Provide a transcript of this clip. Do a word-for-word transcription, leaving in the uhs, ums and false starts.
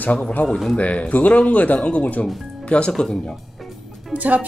작업을 하고 있는데 그런 거에 대한 언급은 좀 피하셨거든요. 제가.